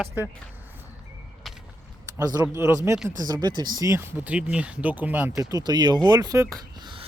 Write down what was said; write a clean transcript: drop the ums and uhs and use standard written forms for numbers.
Розмитнити, зробити всі потрібні документи. Тут є гольфик.